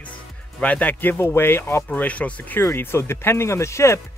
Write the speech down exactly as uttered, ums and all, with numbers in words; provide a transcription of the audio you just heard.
right, that give away operational security. So depending on the ship,